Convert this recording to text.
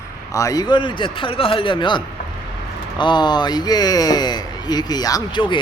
이거를 이제 탈거하려면 이게 이렇게 양쪽에.